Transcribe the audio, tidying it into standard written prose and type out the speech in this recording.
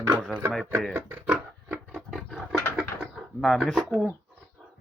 Може знайти на мішку.